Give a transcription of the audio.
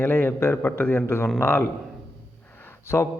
நிலை எப்பேற்பட்டது என்று சொன்னால்,